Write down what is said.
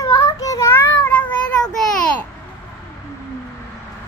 Walk it out a little bit.